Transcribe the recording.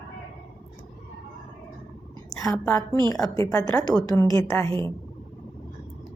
हा पाक मी अप्पेपात्रात ओतून घेत आहे.